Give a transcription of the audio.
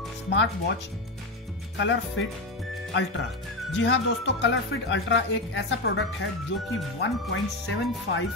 Smart watch colour fit ultra. जी हाँ दोस्तों, colour fit ultra एक ऐसा प्रोडक्ट है जो कि 1.75